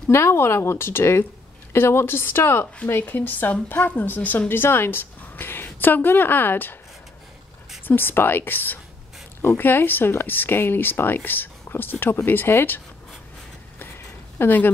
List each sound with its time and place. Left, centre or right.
0.1 s speech: left
7.8 s speech: left
14.4 s speech: left